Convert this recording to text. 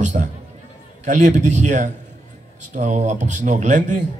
Μπροστά. Καλή επιτυχία στο απόψινό γλέντι.